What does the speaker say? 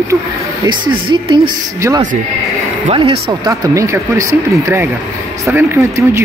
Esses itens de lazer. Vale ressaltar também que a Cury sempre entrega. Você está vendo que tem um